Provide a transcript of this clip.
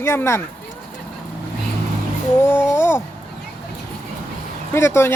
ยามนั่น โอ้ มีแต่ตัว